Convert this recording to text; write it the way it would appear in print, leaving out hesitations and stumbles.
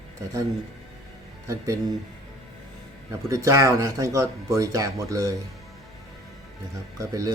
แต่ท่านเป็น พระพุทธเจ้านะท่านก็บริจาคหมดเลย นะครับ ก็เป็นเรื่อง